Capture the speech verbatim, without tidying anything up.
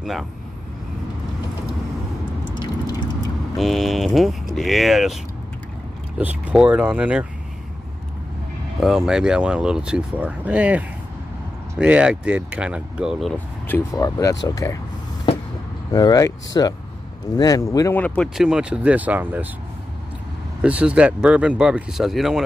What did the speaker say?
Now. Mm-hmm. Yeah, just, just pour it on in there. Well, maybe I went a little too far. Eh. Yeah, I did kind of go a little too far, but that's okay. All right, so, and then we don't want to put too much of this on this. This is that bourbon barbecue sauce. You don't want to